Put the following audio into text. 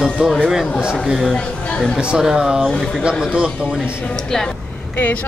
Todo el evento, así que empezar a unificarlo todo está buenísimo. Claro. Yo